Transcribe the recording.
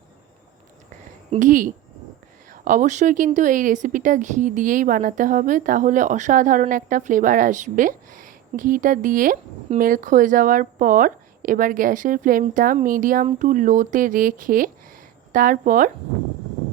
ঘি। অবশ্যই কিন্তু এই রেসিপিটা ঘি দিয়েই বানাতে হবে, তাহলে অসাধারণ একটা ফ্লেভার আসবে। ঘিটা দিয়ে মিল্ক হয়ে যাওয়ার পর এবার গ্যাসের ফ্লেমটা মিডিয়াম টু লোতে রেখে তারপর।